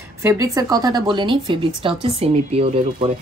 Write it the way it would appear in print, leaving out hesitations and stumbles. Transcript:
ফেব্রিক্সের কথাটা বলে নিই, ফেব্রিক্সটা হচ্ছে সেমি পিওরের উপরে।